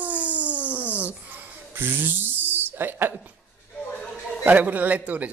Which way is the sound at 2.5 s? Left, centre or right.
Right.